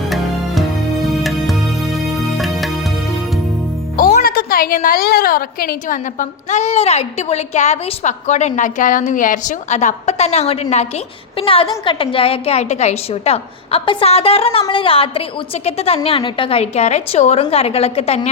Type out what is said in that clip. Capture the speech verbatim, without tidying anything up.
ഊണൊക്കെ കഴിഞ്ഞ് നല്ലൊരു ഉറക്കെണീറ്റ് വന്നപ്പം നല്ലൊരു അടിപൊളി ക്യാബേജ് പക്കോട ഉണ്ടാക്കിയാലോ എന്ന് വിചാരിച്ചു. അത് അപ്പം തന്നെ അങ്ങോട്ട് ഉണ്ടാക്കി. പിന്നെ അതും കട്ടൻ ചായയൊക്കെ ആയിട്ട് കഴിച്ചു കേട്ടോ. അപ്പം സാധാരണ നമ്മൾ രാത്രി ഉച്ചക്കത്തെ തന്നെയാണ് കേട്ടോ കഴിക്കാറ്, ചോറും കറികളൊക്കെ തന്നെ.